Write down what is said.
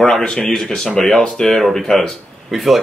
We're not just going to use it because somebody else did or because we feel like.